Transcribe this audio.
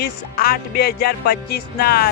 20/8/2025ના.